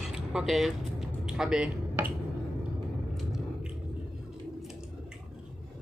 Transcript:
Okey. Habis.